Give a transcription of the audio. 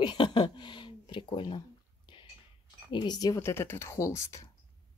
Прикольно. И везде вот этот вот холст.